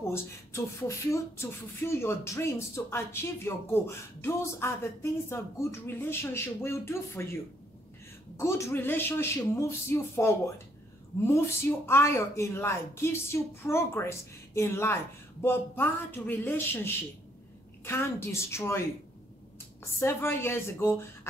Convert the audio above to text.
To fulfill your dreams, to achieve your goal. Those are the things that good relationship will do for you. Good relationship moves you forward, moves you higher in life, gives you progress in life. But bad relationship can destroy you. Several years ago,